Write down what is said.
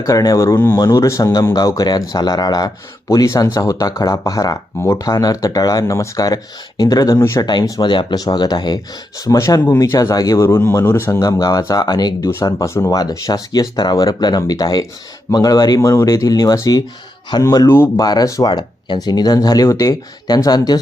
करण्यावरून मनूर संगम गावकऱ्यात झाला राडा, पोलिसांचा होता खडा पहारा, मोठा अनर्थ टळला. नमस्कार, इंद्रधनुष्य टाइम्समध्ये आपलं स्वागत आहे. स्मशानभूमीच्या जागेवरून मनूर संगम गावाचा अनेक दिवसांपासून वाद शासकीय स्तरावर प्रलंबित आहे. मंगळवारी मनूर येथील निवासी हनमलू बारसवाड यांचे निधन झाले होते. त्यांचा अंत्य.